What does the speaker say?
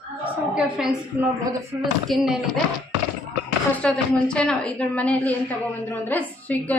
So okay friends, ನೋಡ್ಬೋದು full skin ಏನಿದೆ. First ಅದಕ್ಕೆ ಮುಂಚೆ ನಾವು ಇದ್ರ ಮನೆಯಲ್ಲಿ ಏನು ತೊಗೊಬಂದರು ಅಂದರೆ ಸ್ವಿಗ್ಗಲ್ಲಿ.